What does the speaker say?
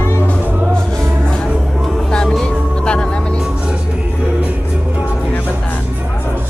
ตาลมานี่ป้าตาลหันหน้ามานี่ นี่นะป้าตาล